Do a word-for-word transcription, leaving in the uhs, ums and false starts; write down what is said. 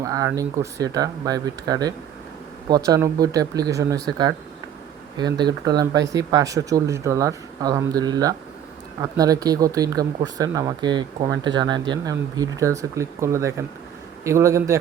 Earning করছি এটা Bybit কার্ডে। পঁচানব্বইটা অ্যাপ্লিকেশন হয়েছে কার্ড, এখান থেকে টোটাল আমি পাইছি পাঁচশো চল্লিশ ডলার, আলহামদুলিল্লাহ। আপনারা কে কত ইনকাম করছেন আমাকে কমেন্টে জানায় দিন। এবং ভিউ ডিটেলসে ক্লিক করলে দেখেন এগুলো কিন্তু।